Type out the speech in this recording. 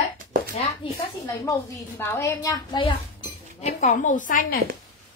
Đấy, thì các chị lấy màu gì thì báo em nha. Đây ạ. Em có màu xanh này.